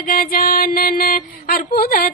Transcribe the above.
Gajanana Arputha.